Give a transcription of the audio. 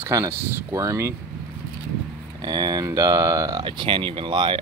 It's kind of squirmy, and I can't even lie.